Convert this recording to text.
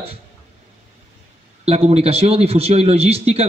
La comunicació, difusió i logística.